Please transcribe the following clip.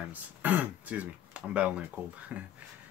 Excuse me, I'm battling a cold.